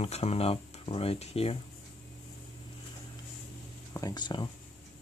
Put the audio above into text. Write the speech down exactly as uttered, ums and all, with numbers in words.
Coming up right here, like so.